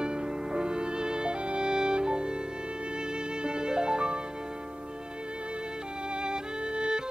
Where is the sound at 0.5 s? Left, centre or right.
Right.